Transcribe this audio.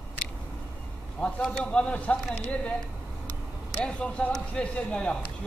Hatta dön kamera çarpmayan yerde en son sakan kireçlenme yapmış.